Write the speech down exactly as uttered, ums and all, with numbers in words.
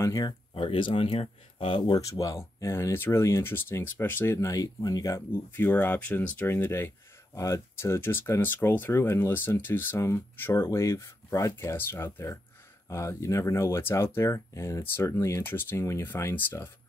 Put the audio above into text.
Here, or is on here, uh, works well. And it's really interesting, especially at night when you got fewer options during the day, uh, to just kind of scroll through and listen to some shortwave broadcasts out there. Uh, you never know what's out there, and it's certainly interesting when you find stuff.